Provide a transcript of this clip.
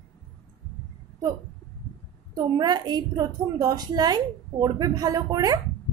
তো তোমরা এই প্রথম 10 লাইন পড়বে ভালো করে।